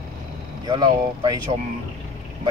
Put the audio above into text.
เดี๋ยวเราไปชม